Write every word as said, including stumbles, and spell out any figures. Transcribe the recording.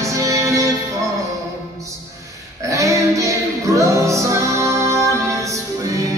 And it falls, and it rolls on its way.